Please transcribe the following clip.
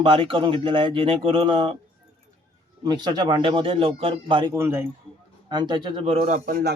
बारीक करून घेतलेला आहे, जेणेकरून मिक्सरच्या भांड्यामध्ये लवकर बारीक होऊन जाईल. आणि त्याच्याच बरोबर आपण.